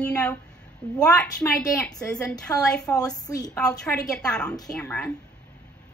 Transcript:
You know, watch my dances until I fall asleep. I'll try to get that on camera.